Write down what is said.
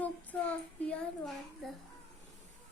Çok tuhaf bir yer vardı.